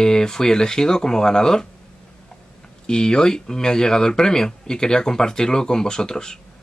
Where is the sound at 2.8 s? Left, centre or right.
Left.